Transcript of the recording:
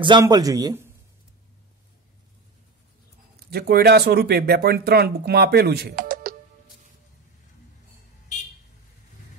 Example જોઈએ, જે કોયડા સ્વરૂપે 2.3 બુકમાં આપેલું છે.